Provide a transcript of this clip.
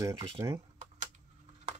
Interesting.